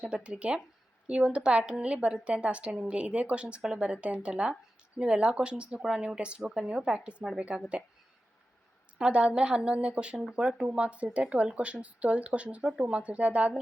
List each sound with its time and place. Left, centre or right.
0.0 s speech: right
6.4 s speech: centre
9.0 s speech: right